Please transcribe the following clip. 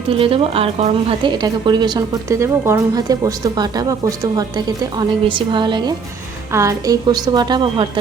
তুলে দেবো আর গরম ভাতে এটাকে পরিবেশন করতে দেবো। গরম ভাতে পোস্ত বাটা বা পোস্ত ভর্তা খেতে অনেক বেশি ভালো লাগে। আর এই পোস্ত বাটা বা ভর্তা।